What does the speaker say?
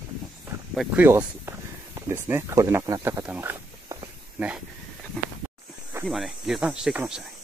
やっぱり供養ですね。これ亡くなった方の。ね。今ね、下山してきましたね。